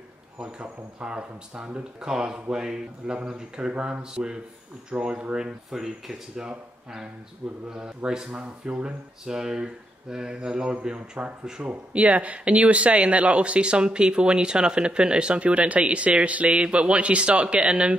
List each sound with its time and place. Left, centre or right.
0.4 s speech: centre
7.7 s speech: centre
11.7 s speech: right